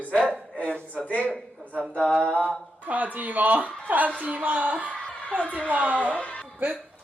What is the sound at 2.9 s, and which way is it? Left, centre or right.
A woman's voice, right.